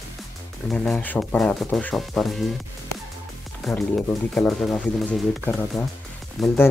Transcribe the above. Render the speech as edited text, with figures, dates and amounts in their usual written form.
मैंने शॉप पर आया था तो शॉप पर ही कर लिया, क्योंकि कलर का काफ़ी दिनों से वेट कर रहा था, मिलता।